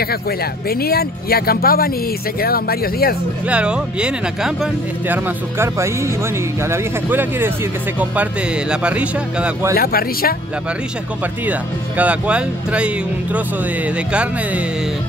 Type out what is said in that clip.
Vieja escuela. Venían y acampaban y se quedaban varios días. Claro, vienen, acampan, arman sus carpas ahí y bueno, y a la vieja escuela quiere decir que se comparte la parrilla, cada cual. ¿La parrilla? La parrilla es compartida, cada cual trae un trozo de carne.